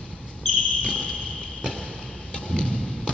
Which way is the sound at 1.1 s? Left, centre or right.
Left.